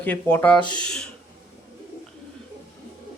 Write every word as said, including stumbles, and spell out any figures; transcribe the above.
Potash.